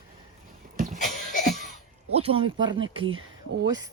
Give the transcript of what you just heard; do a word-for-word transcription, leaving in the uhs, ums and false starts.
От вам і парники. Ось.